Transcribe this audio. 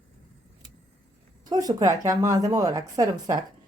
Turşu kurarken malzeme olarak sarımsak,